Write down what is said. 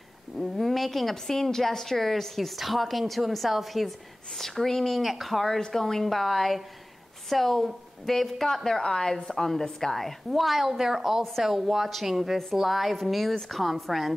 Making obscene gestures, he's talking to himself, he's screaming at cars going by. So they've got their eyes on this guy while they're also watching this live news conference.